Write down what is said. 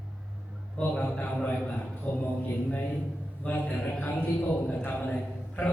พวกเราตามรอยบาทพอมองเห็นไหมว่าแต่ละครั้งที่พระองค์กระทำอะไรพระ